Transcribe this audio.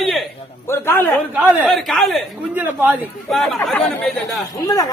ஒரு காலு. ஒரு காலு. ஒரு காலு. குஞ்சில பாதி. அது ஒண்ணு மெய்தாண்டா. உண்மைதான்.